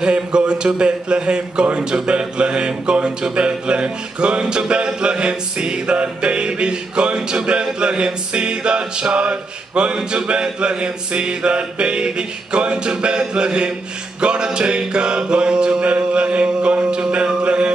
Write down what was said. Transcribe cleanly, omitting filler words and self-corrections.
Going to Bethlehem, going to Bethlehem, going to Bethlehem, going to Bethlehem, see that baby. Going to Bethlehem, see that child. Going to Bethlehem, see that baby. Going to Bethlehem, gonna take a going to Bethlehem, going to Bethlehem.